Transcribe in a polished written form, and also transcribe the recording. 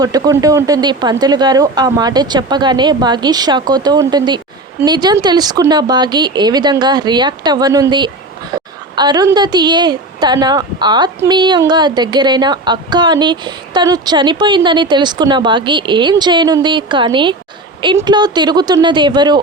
కొట్టుకుంటూ ఉంటుంది. పంతులు గారు ఆ మాట చెప్పగానే బాగి షాక్ అవుతూ ఉంటుంది. నిజం తెలుసుకున్న బాగి ఏ విధంగా రియాక్ట్ అవ్వనుంది? అరుంధతియే తన ఆత్మీయంగా దగ్గరైన అక్క అని తను చనిపోయిందని తెలుసుకున్న బాగి ఏం చేయనుంది? కానీ ఇంట్లో తిరుగుతున్నది ఎవరు?